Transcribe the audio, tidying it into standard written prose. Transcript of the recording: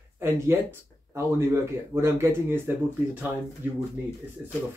And yet I only work here. What I'm getting is that would be the time you would need. It's sort of.